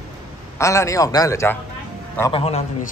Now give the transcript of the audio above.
อ่ะแล้วอันนี้ออกได้เหรอจ๊ะ เราไปห้องน้ำทางนี้